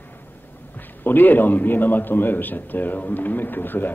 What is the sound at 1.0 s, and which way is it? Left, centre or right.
A man's voice, left.